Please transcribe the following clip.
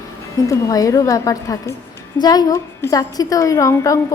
কিন্তু ভয়েরও ব্যাপার থাকে। যাই হোক, যাচ্ছি তো ওই রং টং।